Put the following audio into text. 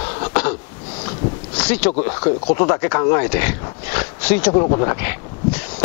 垂直ことだけ考えて、垂直のことだけ。